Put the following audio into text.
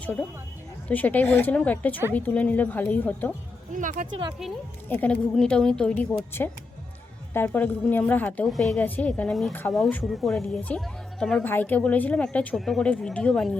ছোটো। তো সেটাই বলছিলাম, কয়েকটা ছবি তুলে নিলে ভালোই হতো। এখানে ঘুগনিটা উনি তৈরি করছে, তারপরে ঘুগনি আমরা হাতেও পেয়ে গেছি। এখানে আমি খাওয়াও শুরু করে দিয়েছি। তো আমার ভাইকে বলেছিলাম একটা ছোট করে ভিডিও বানিয়ে।